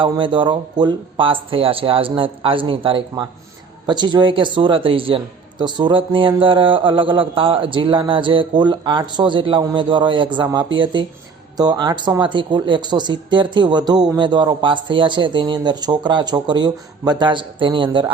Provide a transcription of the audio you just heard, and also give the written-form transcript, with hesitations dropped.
ઉમેદવારો કુલ પાસ થયા છે આજની તારીખમાં. પછી જોઈએ કે સુરત રિજિયન, તો સુરતની અંદર અલગ અલગ જિલ્લાના જે કુલ 800 જેટલા ઉમેદવારોએ એક્ઝામ આપી હતી, તો 800માંથી કુલ 170થી વધુ ઉમેદવારો પાસ થયા છે. તેની અંદર છોકરા, છોકરીઓ બધા જ તેની અંદર.